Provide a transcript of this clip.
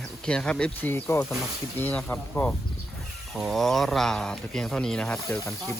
โอเคนะครับ FC ก็สำหรับคลิปนี้นะครับ ก็ ขอลาไปเพียงเท่านี้นะครับ เจอกันคลิป